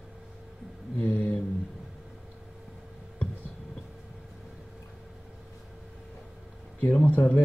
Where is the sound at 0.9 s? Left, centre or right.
Left.